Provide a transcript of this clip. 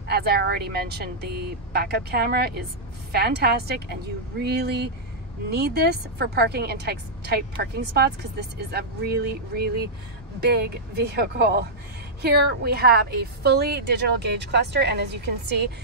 As I already mentioned, the backup camera is fantastic, and you really need this for parking in tight parking spots because this is a really, really big vehicle. Here we have a fully digital gauge cluster, and as you can see,